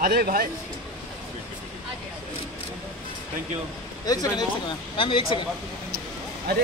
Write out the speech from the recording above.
अरे भाई। Thank you. एक सेकंड, एक सेकंड मैम, एक सेकंड। अरे।